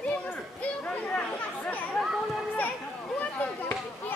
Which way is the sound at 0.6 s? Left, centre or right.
Centre.